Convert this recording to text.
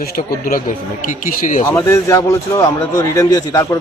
চেষ্টা কদ্দূর গেছে, কি কি স্টেজে আছে? আমাদের যা বলেছিল আমরা তো রিটার্ন দিয়েছি, তারপর।